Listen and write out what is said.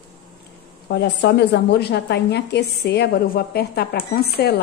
Olha só, meus amores, já tá em aquecer. Agora eu vou apertar pra cancelar.